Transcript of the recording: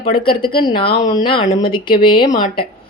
படுக்கிறதுக்கு நான் உன்னை அனுமதிக்கவே மாட்டேன்.